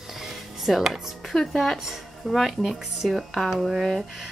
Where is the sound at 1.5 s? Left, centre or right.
Centre.